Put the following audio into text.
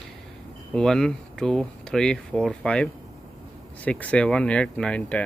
1 2 3 4 5 6 7 8 9 10।